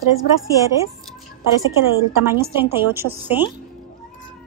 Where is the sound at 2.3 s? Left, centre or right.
Centre.